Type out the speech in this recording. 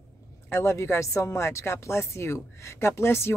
I love you guys so much. God bless you. God bless you.